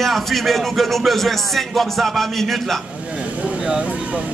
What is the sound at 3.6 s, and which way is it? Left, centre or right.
Speech, centre.